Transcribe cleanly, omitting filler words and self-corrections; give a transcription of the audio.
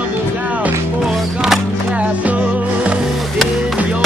Down forgotten castle in your.